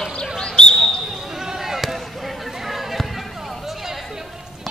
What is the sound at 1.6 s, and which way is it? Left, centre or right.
Basketball bounce, centre.